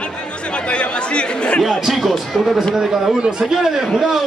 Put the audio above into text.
No se batallaba así. Ya, chicos, un representante de cada uno. Señores del jurado.